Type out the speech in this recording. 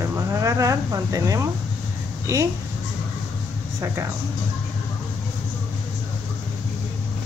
Volvemos a agarrar, mantenemos y sacamos.